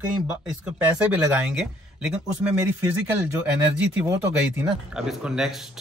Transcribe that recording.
कहीं इसको पैसे भी लगाएंगे, लेकिन उसमें मेरी फिजिकल जो एनर्जी थी वो तो गई थी ना। अब इसको नेक्स्ट।